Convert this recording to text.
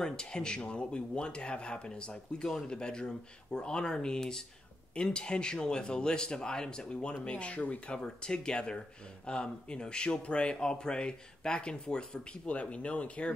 Intentional, and what we want to have happen is like we go into the bedroom, we're on our knees, intentional with a list of items that we want to make sure we cover together. Right. You know, she'll pray, I'll pray, back and forth for people that we know and care.